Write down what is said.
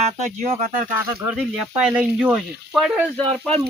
આ તો જીઓ કતર કાકા ઘરથી લેપાય લઈને ગયો છે. પણ સરપંચ.